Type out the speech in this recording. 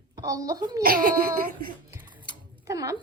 Allah'ım ya. Tamam.